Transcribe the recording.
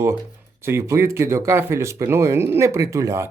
цієї плитки, до кафелю спиною не притуляти.